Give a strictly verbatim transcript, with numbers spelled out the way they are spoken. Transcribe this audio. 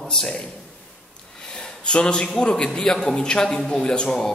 sei. Sono sicuro che Dio ha cominciato in voi la sua opera.